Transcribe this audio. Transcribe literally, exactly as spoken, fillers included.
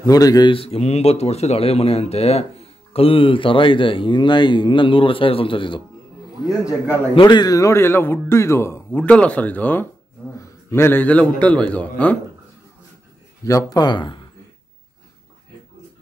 ನೋಡಿ ಗೈಸ್, ಎಂಬತ್ತು ವರ್ಷದ ಹಳೆಯ ಮನೆ ಅಂತೆ, ಕಲ್ ಥರ ಇದೆ. ಇನ್ನ ಇನ್ನ ನೂರು ವರ್ಷ ಇರುತ್ತೆ ಅನ್ಸುತ್ತೆ ಇದು. ನೋಡಿ ಇಲ್ಲಿ ನೋಡಿ, ಎಲ್ಲ ವುಡ್ಡು. ಇದು ವುಡ್ಡಲ್ಲ ಸರ್, ಇದು ಮೇಲೆ ಇದೆಲ್ಲ ವುಡ್ಡಲ್ವಾ ಇದು? ಹಾಂ ಯಪ್ಪ.